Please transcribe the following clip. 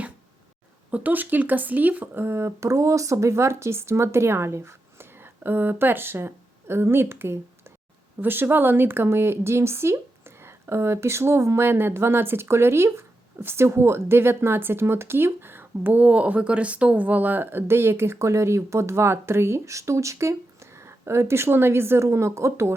Отож, кілька слів про собівартість матеріалів. Перше, нитки. Вишивала нитками DMC. Пішло в мене 12 кольорів, всього 19 мотків, бо використовувала деяких кольорів по 2-3 штучки. Пішло на візерунок. Отож,